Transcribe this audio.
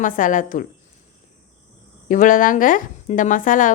மசாலா தூள். இவ்வளோதாங்க. இந்த மசாலா.